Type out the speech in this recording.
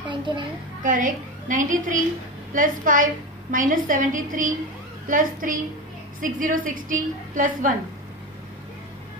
99. Correct. 93 plus 5 minus 73 plus 3 60 60 plus 1.